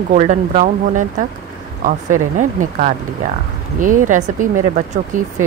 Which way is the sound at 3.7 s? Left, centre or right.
Right.